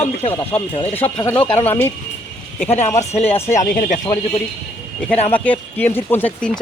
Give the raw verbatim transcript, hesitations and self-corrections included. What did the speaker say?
মিথ্যে কথা, সব মিথ্যে কথা, এটা সব ফাঁসানো। কারণ আমি এখানে আমার ছেলে আছে, আমি এখানে ব্যবসা বাণিজ্য করি। এখানে আমাকে টিএমসির পঞ্চায়েত তিন।